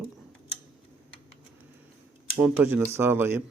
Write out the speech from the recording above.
Montajını sağlayayım.